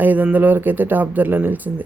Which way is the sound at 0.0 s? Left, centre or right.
Right.